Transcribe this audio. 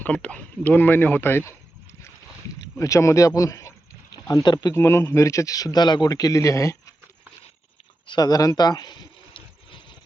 2 महिने होत आहेत. याच्यामध्ये आपण आंतरपीक म्हणून मिरच्याची सुद्धा लागवड केलेली आहे. साधारणतः.